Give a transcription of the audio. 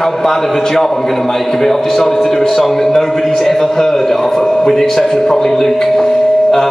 How bad of a job I'm going to make of it, I've decided to do a song that nobody's ever heard of, with the exception of probably Luke.